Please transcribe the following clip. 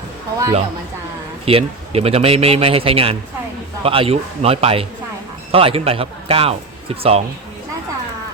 เพราะว่า เหรอ เดี๋ยวมันจะ เพี้ยน เดี๋ยวมันจะไม่ให้ใช้งาน ใช่ถูกต้อง เพราะอายุน้อยไป ใช่ค่ะ เท่าไหร่ขึ้นไปครับ 9 12 น่าจะ